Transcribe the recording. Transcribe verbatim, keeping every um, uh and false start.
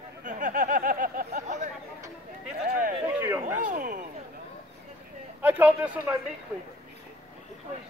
Thank you, young master. I call this one my meat cleaver. It cleaves.